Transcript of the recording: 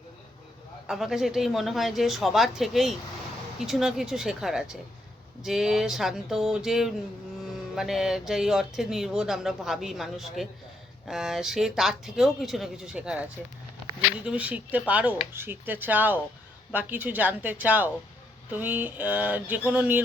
আমার কাছে এটাই মনে হয় যে সবার থেকেই কিছু না কিছু শেখার আছে। যে শান্ত, যে মানে যেই অর্থে নির্বোধ আমরা ভাবি মানুষকে, সে তার থেকেও কিছু না কিছু শেখার আছে। যদি তুমি শিখতে পারো, শিখতে চাও বা কিছু জানতে চাও, তুমি যে কোনো।